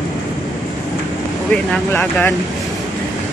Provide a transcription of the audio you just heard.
Uwi na ang lagan.